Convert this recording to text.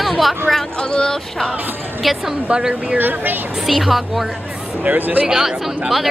Walk around all the little shops, get some butterbeer, see Hogwarts. There is this We got some